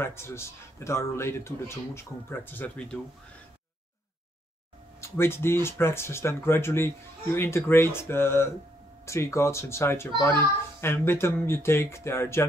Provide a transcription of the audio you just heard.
Practices that are related to the Zhong Wuzhigong practice that we do. With these practices, then gradually you integrate the three gods inside your body, and with them you take their